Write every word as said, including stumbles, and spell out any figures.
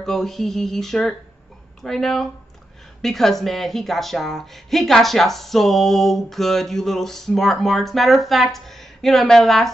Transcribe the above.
He he he shirt right now. Because, man, he got y'all. He got y'all so good, you little smart marks. Matter of fact, you know, in my last